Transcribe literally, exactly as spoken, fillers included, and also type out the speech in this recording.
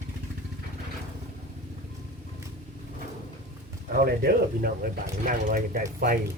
เอาเลยเด้อพี่น้องเอ้ยบาดนี้นั่งไว้อยากได้ไฟ